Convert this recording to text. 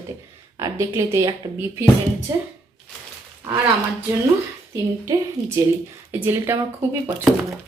আর দেখলে তো এই একটা বিফিজ এনেছে, আর আমার জন্য 3টে জেলি। এই জেলিটা আমার খুবই পছন্দ।